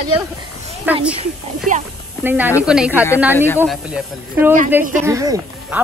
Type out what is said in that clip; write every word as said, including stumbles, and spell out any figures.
नहीं, नानी को नहीं खाते, नानी को रोज देखते हैं।